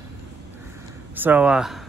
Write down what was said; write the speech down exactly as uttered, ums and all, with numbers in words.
So, uh,